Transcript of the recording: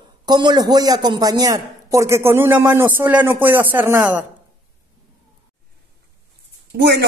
Cómo los voy a acompañar, porque con una mano sola no puedo hacer nada. Bueno.